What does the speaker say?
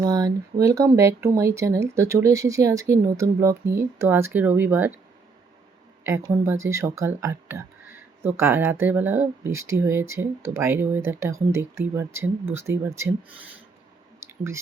Welcome back to my channel. তো চলে এসেছি আজকে নতুন ব্লগ নিয়ে। তো আজকে রবিবার, এখন বাজে সকাল 8টা। তো রাতের বেলা বৃষ্টি হয়েছে, তো বাইরে ওয়েদারটা এখন দেখতেই পাচ্ছেন, বুঝতেই পারছেন।